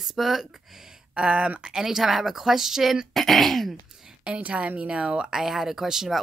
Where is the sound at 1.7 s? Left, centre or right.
Centre.